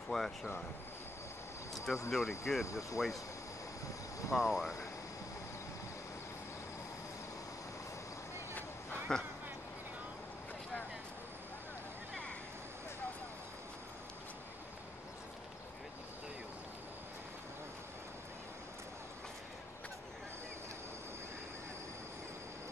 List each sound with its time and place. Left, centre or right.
0.1 s speech: centre
2.0 s speech: centre
2.6 s speech: left
4.3 s speech: centre
9.1 s speech: centre
12.1 s a sound: centre